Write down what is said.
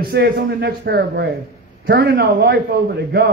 It says on the next paragraph, turning our life over to God.